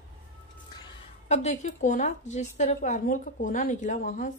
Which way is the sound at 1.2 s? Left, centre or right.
Left.